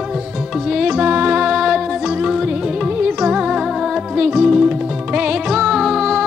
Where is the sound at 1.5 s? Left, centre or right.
Centre.